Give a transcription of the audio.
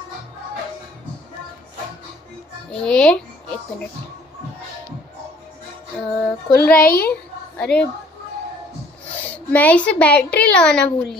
ये एक मिनट, खुल रहा है ये। अरे मैं इसे बैटरी लगाना भूल गया।